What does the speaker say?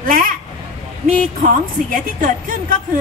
และ มีของเสียที่เกิดขึ้นก็คือ